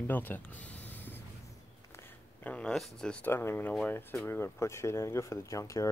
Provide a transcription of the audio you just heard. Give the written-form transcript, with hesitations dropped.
Built it. I don't know, this is just, I don't even know where I said we were going to put shit in. Go for the junkyard.